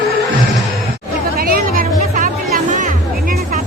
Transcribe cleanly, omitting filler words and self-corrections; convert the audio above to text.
இப்போ கல்யாணக்காரங்க சாப்பிடலாமா? என்னென்ன?